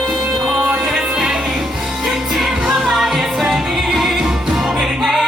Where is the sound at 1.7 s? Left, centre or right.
Centre.